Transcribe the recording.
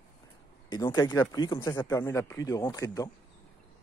Et donc avec la pluie, comme ça, ça permet la pluie de rentrer dedans.